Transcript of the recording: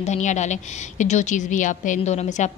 धनिया डालें, या जो चीज़ भी आप इन दोनों में से आप।